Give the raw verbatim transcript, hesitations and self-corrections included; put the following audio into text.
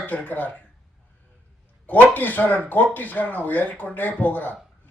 வைத்திருக்கிறார்கள். கோட்டீஸ்வரன் கோட்டீஸ்வரன் உயர்கொண்டே போகிறார்.